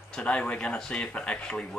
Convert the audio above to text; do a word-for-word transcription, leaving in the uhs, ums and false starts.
Today we're going to see if it actually works.